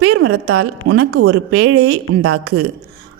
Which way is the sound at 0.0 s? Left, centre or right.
Right.